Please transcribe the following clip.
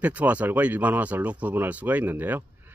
임팩트 화살과 일반 화살로 구분할 수가 있는데요.